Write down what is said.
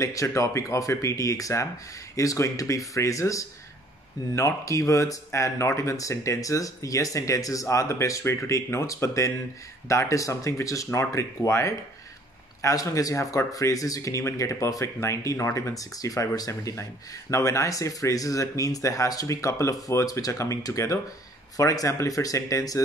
Lecture topic of your PTE exam is going to be phrases, not keywords and not even sentences. Yes, sentences are the best way to take notes, but then that is something which is not required. As long as you have got phrases, you can even get a perfect 90, not even 65 or 79. Now, when I say phrases, it means there has to be a couple of words which are coming together. For example, if your sentence